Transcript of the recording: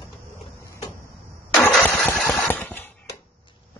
(no speech)